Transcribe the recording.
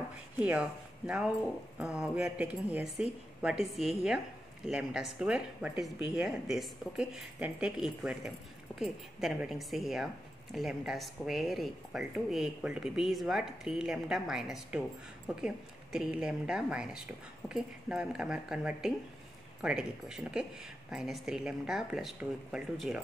Here now we are taking here, see what is A here? Lambda square. What is B here? This. Okay, then take equate them. Okay, then I'm writing, see here, lambda square equal to A equal to B. B is what? 3 lambda minus 2. Okay, 3 lambda minus 2. Okay, now I am converting quadratic equation. Okay, minus 3 lambda plus 2 equal to 0.